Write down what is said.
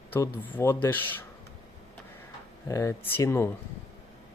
Тут вводиш ціну.